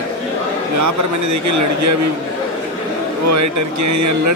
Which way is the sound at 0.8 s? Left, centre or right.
Right.